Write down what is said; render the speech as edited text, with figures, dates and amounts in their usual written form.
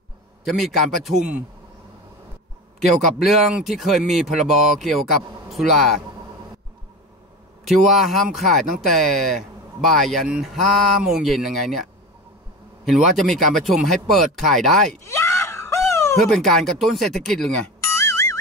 จะมีการประชุม เกี่ยวกับเรื่องที่เคยมีพรบเกี่ยวกับสุรา ที่ว่าห้ามขายตั้งแต่บ่ายยัน5 โมงเย็นยังไงเนี่ย เห็นว่าจะมีการประชุมให้เปิดขายได้ เพื่อเป็นการกระตุ้นเศรษฐกิจหรือไง